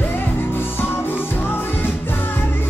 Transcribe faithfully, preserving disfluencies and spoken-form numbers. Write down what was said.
Sono solitari.